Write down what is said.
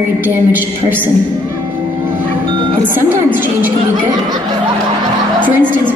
Damaged person. But sometimes change can be good. For instance,